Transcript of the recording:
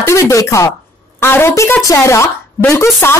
हुए देखा। आरोपी का चेहरा बिल्कुल साफ।